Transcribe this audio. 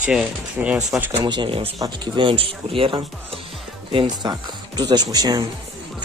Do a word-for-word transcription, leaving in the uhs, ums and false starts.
Już miałem z paczkę, musiałem ją z paczki wyjąć z kuriera. Więc tak, tu też musiałem.